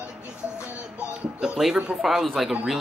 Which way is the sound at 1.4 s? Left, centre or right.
Centre.